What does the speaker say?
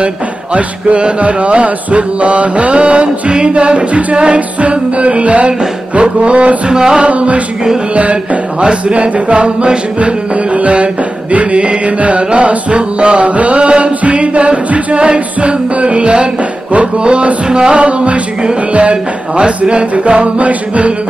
Aşkına Resulullah'ın çiğdem çiçek sümbüller, kokusunu almış güller, hasret kalmış bülbüller. Diline Resulullah'ın çiğdem çiçek sümbüller, kokusunu almış güller, hasret kalmış bülbüller.